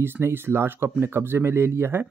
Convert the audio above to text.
Police ने इस लाश को अपने कब्जे में ले लिया है।